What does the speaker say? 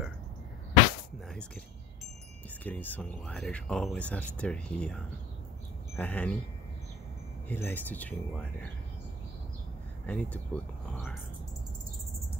Now he's getting some water always after he honey. He likes to drink water. I need to put more.